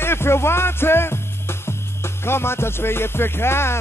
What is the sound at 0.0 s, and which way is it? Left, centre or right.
Speech, left.